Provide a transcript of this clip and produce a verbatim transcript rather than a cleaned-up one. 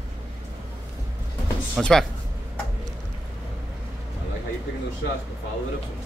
Punch back. I like how you're picking those shots, but follow it up.